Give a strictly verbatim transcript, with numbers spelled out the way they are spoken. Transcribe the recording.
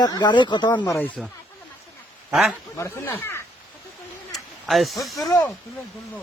গাড়ি কতমান মারাইছো? হ্যাঁ? মারছে না। আইস। তুলো।